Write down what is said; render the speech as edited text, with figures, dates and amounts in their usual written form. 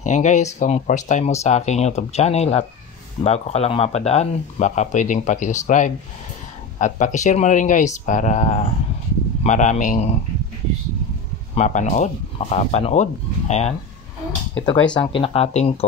Ayan guys, kung first time mo sa aking YouTube channel at bago ka lang mapadaan, baka pwedeng paki-subscribe at paki-share mo na rin guys para maraming mapanood, makapanood. Ayan. Ito guys ang kinakating ko.